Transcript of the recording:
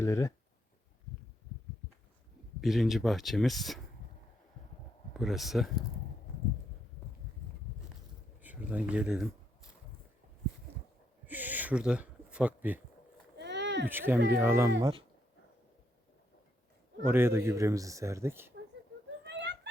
Birinci bahçemiz burası. Şuradan gelelim. Şurada ufak bir üçgen bir alan var. Oraya da gübremizi serdik.